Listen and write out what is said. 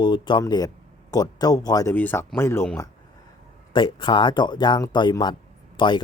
จอมเดชกดเจ้าพลอยทวีศักดิ์ไม่ลงอ่ะ เตะขาเจาะยางต่อยหมัดต่อย